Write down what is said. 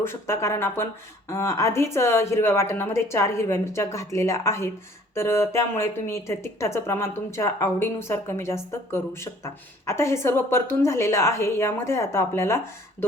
शकता, कारण आपण आधीच हिरव्या वाटणामध्ये 4 हिरव्या मिरच्या घातलेल्या आहेत, तर त्यामुळे तुम्ही इथे तिखटाचं प्रमाण तुमच्या आवडीनुसार कमी जास्त करू शकता. आता हे सर्व परतून झालेलं आहे. यामध्ये आता आपल्याला